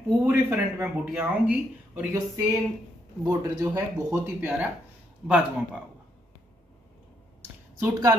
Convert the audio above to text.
पूरे फ्रंट में बूटियां आऊंगी और ये सेम बॉर्डर जो है बहुत ही प्यारा बाजुओं पर आऊगा। सूट का।